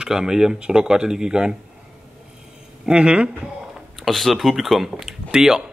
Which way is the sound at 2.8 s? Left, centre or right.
Right.